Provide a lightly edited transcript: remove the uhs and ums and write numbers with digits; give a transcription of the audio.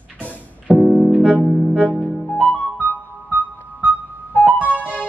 (no speech)